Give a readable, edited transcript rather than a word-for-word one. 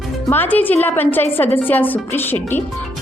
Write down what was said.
ಮಾಜಿ ಜಿಲ್ಲಾ ಪಂಚಾಯತ್ ಸದಸ್ಯ ಸುಪ್ರೀಶ್ ಶೆಟ್ಟಿ.